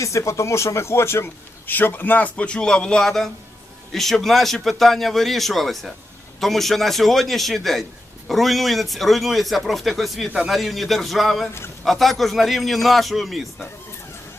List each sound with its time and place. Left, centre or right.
0.0 s a man's voice: left; by 13.5 s centre